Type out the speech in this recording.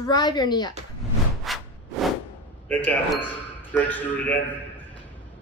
Drive your knee up. Hey Cappers, Greg Stewart again.